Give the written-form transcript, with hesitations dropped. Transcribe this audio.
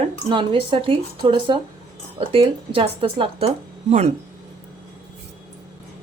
नॉनव्हेजसाठी थोडंसं तेल जास्तच लागतं म्हणून.